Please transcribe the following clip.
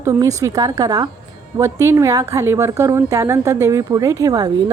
तुम्ही स्वीकार करा व 3 वेळा खालीवर करून त्यानंतर देवीपुढे ठेवावी.